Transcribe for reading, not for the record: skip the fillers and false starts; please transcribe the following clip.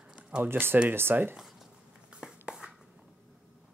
I'll just set it aside.